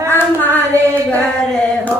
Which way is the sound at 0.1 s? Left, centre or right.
Left.